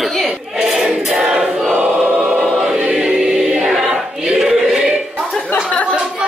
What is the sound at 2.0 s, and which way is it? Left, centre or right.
Choir, right.